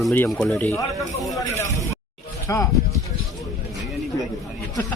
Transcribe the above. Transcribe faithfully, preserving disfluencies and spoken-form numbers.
Medium quality. છ.